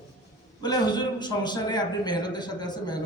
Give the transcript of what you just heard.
বলে হুজুর সমস্যা নেই, আপনি মেহনতের সাথে আছেন, মেহনত।